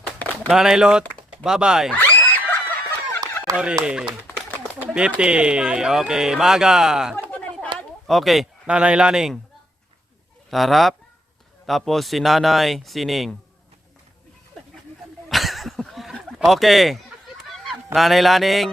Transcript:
Nanay Lot, bye-bye. Sorry. 50. Okay, maaga. Okay, Nanay Laning. Sarap. Tapos si Nanay Sining. Okay. Nanay Laning.